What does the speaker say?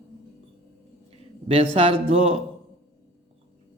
ব্যাসার্ধ।